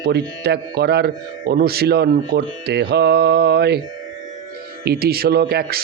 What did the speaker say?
পরিত্যাগ করার অনুশীলন করতে হয়। ইতি শ্লোক 100।